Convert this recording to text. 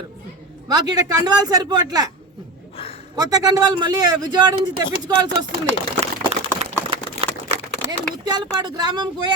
మాకు ఇక్కడ కండువాలు సరిపోవట్లే, కొత్త కండువాలు మళ్ళీ విజయవాడ నుంచి తెప్పించుకోవాల్సి వస్తుంది. నేను ముత్యాలపాడు గ్రామం పోయి